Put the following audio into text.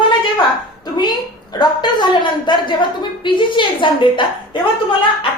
तुम्हाला जेव्हा तुम्ही डॉक्टर झाल्यानंतर जेव्हा तुम्ही पीजीची एक्झाम देता, तेव्हा तुम्हाला.